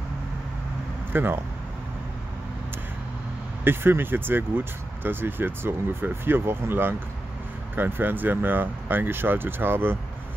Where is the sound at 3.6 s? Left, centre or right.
Right.